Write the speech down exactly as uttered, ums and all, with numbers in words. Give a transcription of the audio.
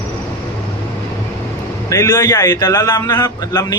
ในเรือใหญ่แต่ละลำนะครับลำนี้